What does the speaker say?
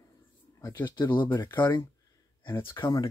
I just did a little bit of cutting and it's coming